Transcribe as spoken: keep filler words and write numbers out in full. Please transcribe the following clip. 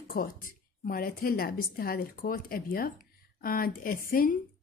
Coat مالتها لابسته، هذا ال coat أبيض، and a thin.